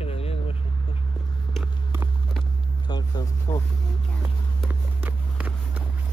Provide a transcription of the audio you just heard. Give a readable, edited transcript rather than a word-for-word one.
Gel başla. Tamam. Tamam.